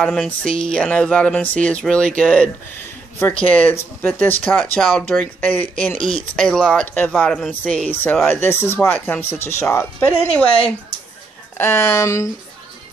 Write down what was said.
Vitamin C. I know vitamin C is really good for kids, but this child drinks and eats a lot of vitamin C, so this is why it comes such a shock. But anyway,